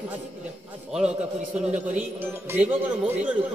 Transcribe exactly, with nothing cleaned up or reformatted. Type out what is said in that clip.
ଅଳକାପୁରୀ ଶୂନ୍ୟ କରି ଦେବଗଣ ମୌଦ୍ର ରୂପ।